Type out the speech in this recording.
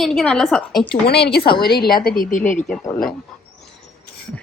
എനിക്ക് നല്ല ട്യൂണ എനിക്ക് സൗകര്യം ഇല്ലാത്ത രീതിയിലേ ഇരിക്കത്തുള്ളൂ.